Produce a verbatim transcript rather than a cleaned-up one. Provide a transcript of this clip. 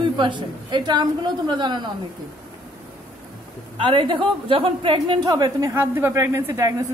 দুই পাশে। এই টার্মগুলো তোমরা জানো না অনেকে। আর এই দেখো, যখন প্রেগনেন্ট হবে তুমি হাত দিবা প্রেগনেন্সি ডায়াগনোসিস।